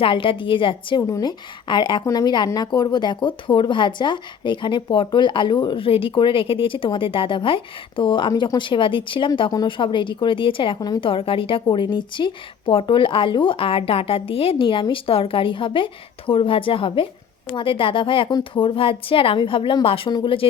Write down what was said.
জালটা দিয়ে যাচ্ছে উনুনে। আর এখন আমি রান্না করব দেখো থোর ভাজা। এখানে পটল আলু রেডি করে রেখে দিয়েছি তোমাদের দাদা ভাই। তো আমি যখন সেবা দিচ্ছিলাম তখন ও সব রেডি করে দিয়েছে। আর এখন আমি তরকারিটা করে নিচ্ছি, পটল আলু আর ডাঁটা দিয়ে নিরামিষ তরকারি হবে, থোর ভাজা হবে। তোমাদের দাদাভাই এখন থোর ভাজছে, আর আমি ভাবলাম বাসনগুলো যে